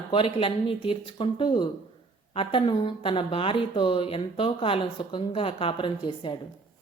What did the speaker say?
కోరికలన్నీ తీర్చుకుంటూ అతను తన భార్యతో ఎంతో కాలం సుఖంగా కాపురం చేశాడు.